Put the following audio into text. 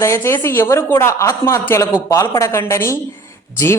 దయచేసి ఎవరు కూడా ఆత్మహత్యలకు పాల్పడకండని.